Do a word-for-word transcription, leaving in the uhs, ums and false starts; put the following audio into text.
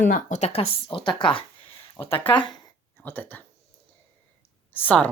Отака, с- отака, отака, от эта. Сарма.